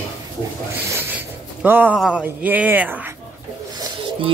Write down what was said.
Oh, yeah.